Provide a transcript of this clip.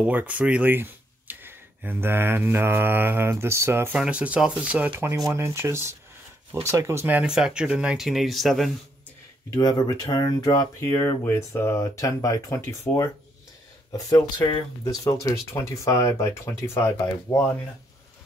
Work freely. And then this furnace itself is 21 inches. Looks like it was manufactured in 1987. You do have a return drop here with 10 by 24. A filter. This filter is 25 by 25 by 1.